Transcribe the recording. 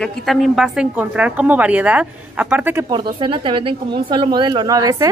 Aquí también vas a encontrar como variedad, aparte que por docena te venden como un solo modelo, ¿no? A veces.